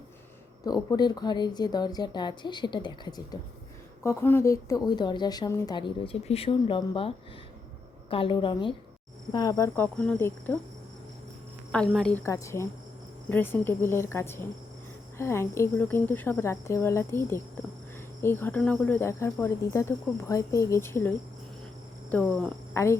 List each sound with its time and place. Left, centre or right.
0.6 s a woman's voice: centre
8.1 s a woman's voice: left
11.7 s speech: centre